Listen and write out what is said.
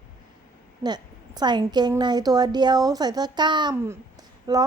เนี่ยใส่กางเกงในตัวเดียวใส่เสื้อกล้าม ร้อง